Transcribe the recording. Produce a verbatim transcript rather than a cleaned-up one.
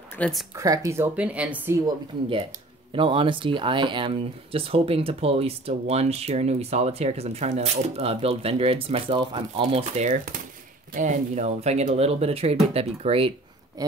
Let's crack these open and see what we can get. In all honesty, I am just hoping to pull at least one Shiranui Solitaire because I'm trying to uh, build Vendreads myself. I'm almost there. And, you know, if I can get a little bit of trade bait, that'd be great.